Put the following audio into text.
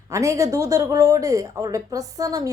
அநேக தூதர்களோடு அவருடைய பிரசன்னம்.